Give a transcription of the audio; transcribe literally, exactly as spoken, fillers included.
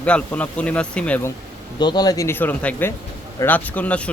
আলপনা, পূর্ণিমা, সিমা এবং দোতলায় তিনটি শোরুম থাকবে, রাজকন্যা।